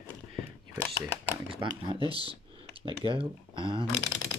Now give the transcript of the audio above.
You push the bags back like this, let go, and